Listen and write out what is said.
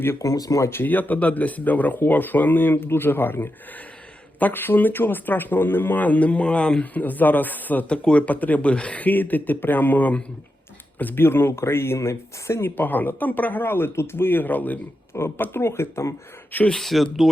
В якомусь матчі. Я тоді для себе врахував, що вони дуже гарні. Так що нічого страшного нема, нема зараз такої потреби хейтити прямо збірну України. Все непогано. Там програли, тут виграли. Потрохи там щось до.